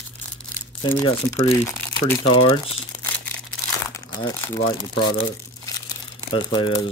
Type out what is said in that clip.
I think we got some pretty, pretty cards. I actually like the product. Hopefully that